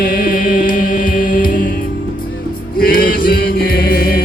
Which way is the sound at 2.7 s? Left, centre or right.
Left.